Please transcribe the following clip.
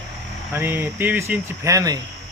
आणि 23 इंची फॅन आहे.